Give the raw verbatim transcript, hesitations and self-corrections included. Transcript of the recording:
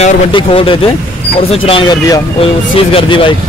और बंटी खोल रहे थे और उसने चलान कर दिया और सीज कर दी बाइक।